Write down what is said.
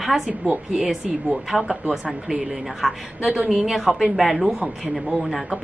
50บวก PA 4บวกเท่ากับตัว Sun Clay เลยนะคะ โดยตัวนี้เนี่ยเขาเป็นแบรนด์ลูกของ Kanebo นะก็